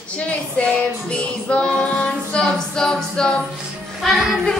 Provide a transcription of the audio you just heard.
שירי סביבון, סוף סוף סוף.